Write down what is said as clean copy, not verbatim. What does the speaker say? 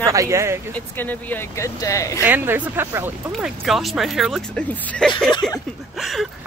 Fry egg. It's gonna be a good day. And there's a pep rally. Oh my gosh, my hair looks insane.